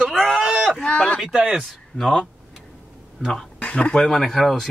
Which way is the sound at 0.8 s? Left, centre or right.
Left.